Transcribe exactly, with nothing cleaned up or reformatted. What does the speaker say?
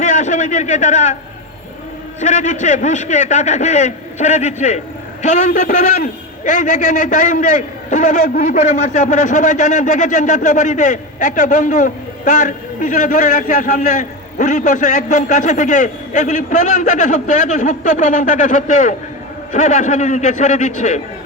সেই আসামিদেরকে তারা ছেড়ে দিচ্ছে, ঘুষ খেয়ে, টাকা খেয়ে ছেড়ে দিচ্ছে। জ্বলন্ত প্রমাণ এই দেখেন, এই টাইম রে কিভাবে গুলি করে মারছে আপনারা সবাই জানেন, দেখেছেন যাত্রাবাড়িতে একটা বন্ধু তার পিছনে ধরে রাখছে আর সামনে গুলি করছে একদম কাছে থেকে। এগুলি প্রমাণ থাকা সত্ত্বেও, এত শক্ত প্রমাণ থাকা সত্ত্বেও সব আসামিদেরকে ছেড়ে দিচ্ছে।